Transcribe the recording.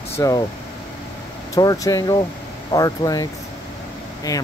So torch angle, arc length,